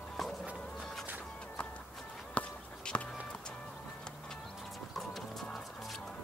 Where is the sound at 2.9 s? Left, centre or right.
Left.